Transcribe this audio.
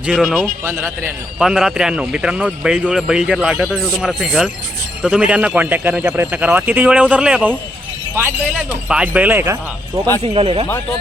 09. 1593. 1593. मित्रांनो, बैल जोडे, बैल जर लागत असेल तुम्हाला सिंगल, तर तुम्ही त्यांना कॉन्टॅक्ट करण्याचा प्रयत्न करावा. किती जोड्या उतरले आहे भाऊ? पाच बैल आहे तो. पाच बैल आहे का? हा. तो पण सिंगल आहे का? मग तो.